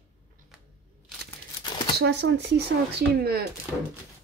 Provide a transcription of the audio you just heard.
66 centimes.